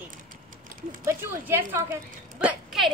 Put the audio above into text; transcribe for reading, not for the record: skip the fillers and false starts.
But you was just talking. But Katie.